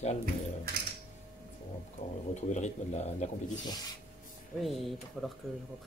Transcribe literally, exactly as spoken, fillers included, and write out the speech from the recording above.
Mais il faut encore retrouver le rythme de la, de la compétition. Oui, il va falloir que je reprenne.